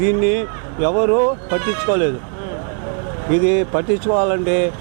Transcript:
దీన్ని ఎవరు పట్టించుకోలేదు. ఇది పట్టించుకోవాలంటే.